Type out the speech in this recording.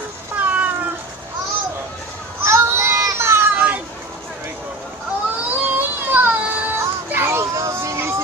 Oh my! Oh my!